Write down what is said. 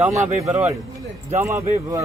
Jamabhai Bharwad, Jamabhai.